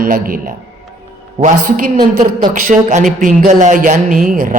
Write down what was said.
गेला. वासुकीनंतर तक्षक आणि पिंगला यांनी.